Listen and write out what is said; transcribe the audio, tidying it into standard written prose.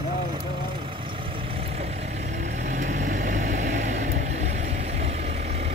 (no speech)